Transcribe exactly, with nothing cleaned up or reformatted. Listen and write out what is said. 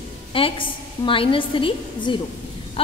X minus three zero.